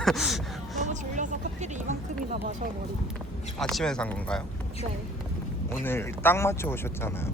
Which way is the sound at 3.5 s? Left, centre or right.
Centre.